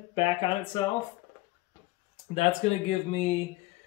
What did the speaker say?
Back on itself. That's going to give me